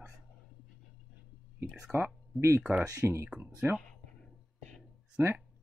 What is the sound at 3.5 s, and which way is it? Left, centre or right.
Speech, right.